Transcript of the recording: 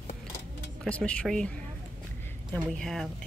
Christmas tree. And we have